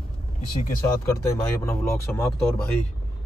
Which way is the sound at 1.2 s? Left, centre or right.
Centre.